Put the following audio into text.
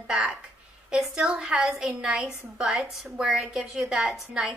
Back. It still has a nice butt where it gives you that nice